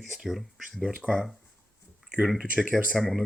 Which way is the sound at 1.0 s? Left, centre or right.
Right.